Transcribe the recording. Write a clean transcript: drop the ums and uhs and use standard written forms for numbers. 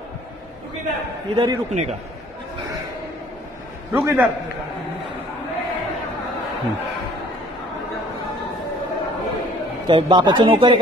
इधर ही रुकने का. रुक इधर. काय बापाचं नोकर आहे?